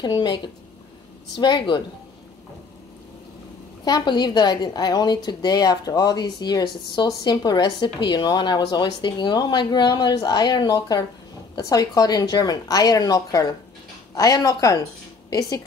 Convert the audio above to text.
Can make it. It's very good. Can't believe that I didn't. I only today, after all these years, it's so simple recipe, you know. And I was always thinking, oh, my grandmother's Eiernockerl. That's how you call it in German, Eiernockerl. Eiernockerl. Basically.